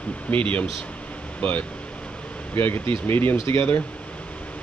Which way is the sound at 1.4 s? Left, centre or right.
Left.